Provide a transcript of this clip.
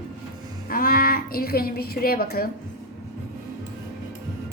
Ama ilk önce bir şuraya bakalım.